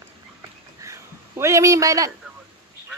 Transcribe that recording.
What you mean by that?